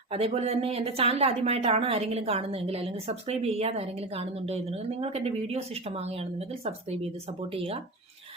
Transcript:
അതേപോലെ തന്നെ എന്റെ ചാനൽ ആദ്യമായിട്ടാണ് ആരെങ്കിലും കാണുന്നതെങ്കിൽ, അല്ലെങ്കിൽ സബ്സ്ക്രൈബ് ചെയ്യാതെ ആരെങ്കിലും കാണുന്നുണ്ടോ എന്നുണ്ടെങ്കിൽ, നിങ്ങൾക്ക് എന്റെ വീഡിയോസ് ഇഷ്ടമാകുകയാണെന്നുണ്ടെങ്കിൽ സബ്സ്ക്രൈബ് ചെയ്ത് സപ്പോർട്ട് ചെയ്യുക.